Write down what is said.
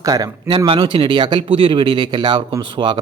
നമസ്കാരം, ഞാൻ മനോജ് നെടിയാക്കൽ. പുതിയൊരു വീഡിയോയിലേക്ക് എല്ലാവർക്കും സ്വാഗതം.